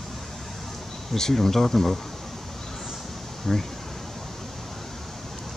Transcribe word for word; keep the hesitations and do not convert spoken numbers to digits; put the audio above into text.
You see what I'm talking about, right?